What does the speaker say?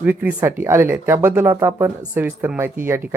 विक्रीसाठी आलेले आहे. त्याबद्दल आता आपण सविस्तर माहिती या ठिकाणी.